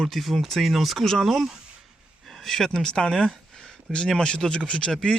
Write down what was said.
Multifunkcyjną, skórzaną, w świetnym stanie, także nie ma się do czego przyczepić.